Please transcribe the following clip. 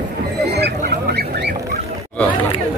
لا.